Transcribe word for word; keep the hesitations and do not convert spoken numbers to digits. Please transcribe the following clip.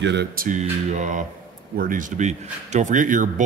Get it to uh, where it needs to be. Don't forget your